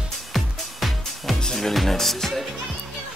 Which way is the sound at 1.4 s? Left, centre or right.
Centre.